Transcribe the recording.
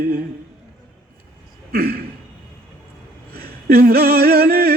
Indrayani.